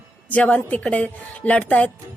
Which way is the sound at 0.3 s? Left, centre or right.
Centre.